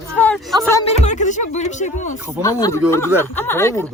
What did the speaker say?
Sen benim arkadaşıma böyle bir şey yapamazsın. Kafama vurdu, gördüler. Kafama vurdu.